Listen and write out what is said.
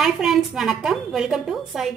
Hi friends, வணக்கம். Welcome to Sai.